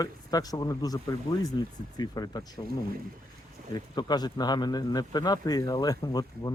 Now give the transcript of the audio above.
Так що вони дуже приблизні, ці цифри, так що, ну, як то кажуть, ногами не пинати, але от вони.